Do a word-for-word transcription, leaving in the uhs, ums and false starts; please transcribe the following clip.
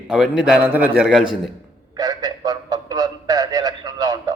అవన్నీ దాని అంతటా జరగాల్సిందే. కరెక్టే, భక్తులంతా అదే లక్షణంలో ఉంటాం.